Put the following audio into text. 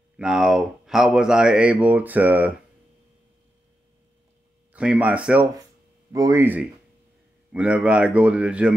Now, how was I able to clean myself? Real easy. Whenever I go to the gym.